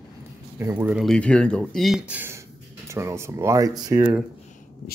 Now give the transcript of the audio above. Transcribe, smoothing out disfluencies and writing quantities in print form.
And we're going to leave here and go eat. Turn on some lights here.